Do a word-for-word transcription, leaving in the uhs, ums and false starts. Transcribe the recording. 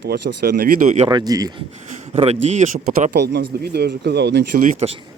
Побачився на відео і радіє. Радіє, що потрапив до нас до відео, я вже казав, один чоловік теж.